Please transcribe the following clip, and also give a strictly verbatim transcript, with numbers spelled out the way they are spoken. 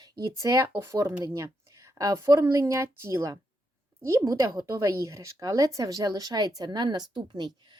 І це оформлення, оформлення тіла. І буде готова іграшка. Але це вже лишається на наступний.